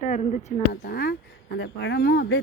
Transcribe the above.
இருந்துச்சுன்னா தான் அந்த பழமும் அப்படியே.